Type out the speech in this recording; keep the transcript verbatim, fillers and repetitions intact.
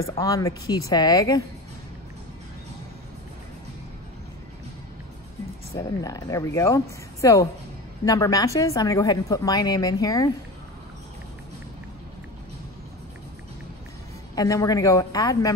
On the key tag. Seven, nine, there we go. So number matches. I'm gonna go ahead and put my name in here. And then we're gonna go add member.